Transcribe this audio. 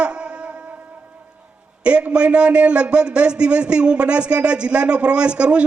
એક મહિના ને લગભગ 10 દિવસથી હું બનાસકાંઠા જિલ્લાનો પ્રવાસ કરું છું.